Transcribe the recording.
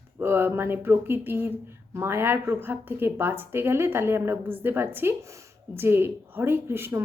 মানে প্রকৃতির মায়ার প্রভাব থেকে বাঁচতে গেলে তাহলে আমরা বুঝতে পারছি যে হরে কৃষ্ণ।